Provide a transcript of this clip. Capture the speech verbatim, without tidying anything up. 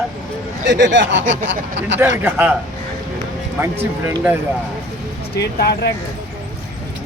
ఇంటర్కా మంచి ఫ్రెండ్ అయ్యా. State third rank.